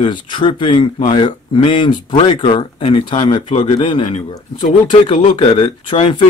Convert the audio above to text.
is tripping my mains breaker anytime I plug it in anywhere. And so we'll take a look at it, try and figure